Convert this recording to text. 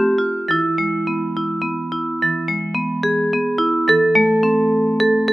(no speech)